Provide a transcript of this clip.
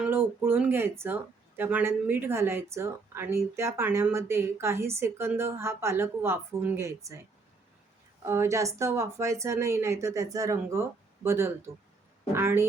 चांगलं उकळून घ्यायचं, त्या पाण्यात मीठ घालायचं आणि त्या पाण्यामध्ये काही सेकंद हा पालक वाफवून घ्यायचा आहे. जास्त वाफवायचा नाही, नाहीतर त्याचा रंग बदलतो. आणि.